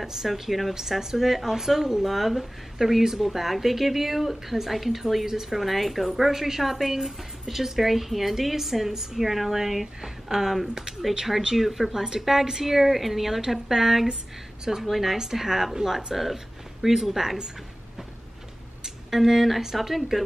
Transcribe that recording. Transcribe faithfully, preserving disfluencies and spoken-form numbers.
That's so cute. I'm obsessed with it. I also love the reusable bag they give you because I can totally use this for when I go grocery shopping. It's just very handy since here in L A um, they charge you for plastic bags here and any other type of bags. So it's really nice to have lots of reusable bags. And then I stopped in Goodwill.